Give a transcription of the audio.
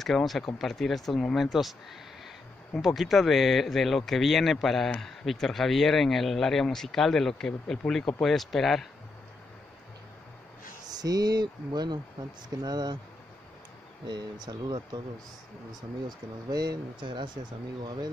Que vamos a compartir estos momentos un poquito de lo que viene para Víctor Javier en el área musical, de lo que el público puede esperar. Sí, bueno, antes que nada, el saludo a todos los amigos que nos ven. Muchas gracias, amigo Abel.